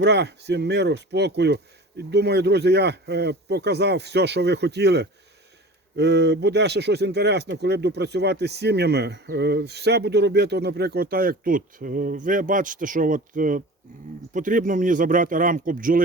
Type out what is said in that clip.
Добра, всім миру, спокою. І думаю, друзі, я показав все, що ви хотіли. Буде ще щось інтересне, коли буду працювати з сім'ями. Все буду робити, наприклад, так, як тут. Ви бачите, що от, потрібно мені забрати рамку бджоли.